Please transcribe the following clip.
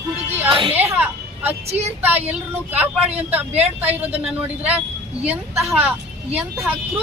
ಹುಡುಗಿ, ಆ ನೇಹ, ಆ ಚೀರ್ತಾ ಎಲ್ರನ್ನೂ ಕಾಪಾಡಿ ಅಂತ ಬೇಡ್ತಾ ಇರೋದನ್ನ ನೋಡಿದ್ರೆ ಎಂತಹ ಎಂತಹ.